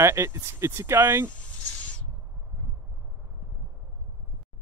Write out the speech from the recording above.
It's going.